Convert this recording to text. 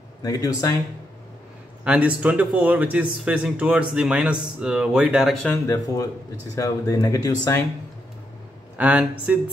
negative sign. And this 24, which is facing towards the minus y direction, therefore which is have the negative sign. And see,